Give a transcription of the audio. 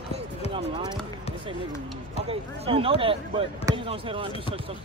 You think I'm lying? They say nigga when you leave. Okay, so you know that, but niggas don't say it around you, so.